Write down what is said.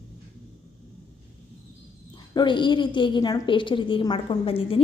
ನೋಡಿ, ಈ ರೀತಿಯಾಗಿ ನಾನು ಪೇಸ್ಟ್ ರೀತಿಯಾಗಿ ಮಾಡ್ಕೊಂಡು ಬಂದಿದ್ದೀನಿ.